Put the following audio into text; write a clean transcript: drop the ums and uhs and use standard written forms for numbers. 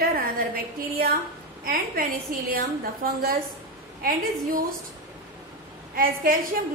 Another bacteria, and Penicillium, the fungus, and is used as calcium.